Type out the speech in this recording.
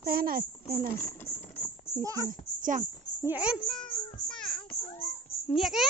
Thế này, thế này. Chẳng nhẹ. Nhẹ.